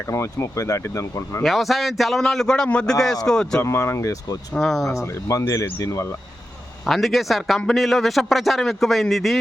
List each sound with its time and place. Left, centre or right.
0.1 s speech: left
1.5 s a man's voice: centre
3.6 s speech: left
4.5 s a man's voice: centre
4.9 s speech: left
6.8 s a man's voice: centre